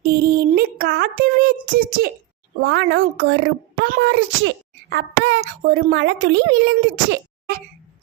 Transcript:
திடீர்னு காத்து வீச்சுச்சு. வானம் கருப்பா மாறுச்சு. அப்ப ஒரு மழை துளி விழுந்துச்சு.